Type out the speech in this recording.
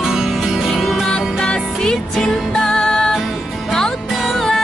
Terima kasih cinta, kau telah.